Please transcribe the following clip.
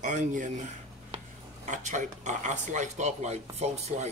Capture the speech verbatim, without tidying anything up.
Onion, I chopped, I, I sliced off like four slices.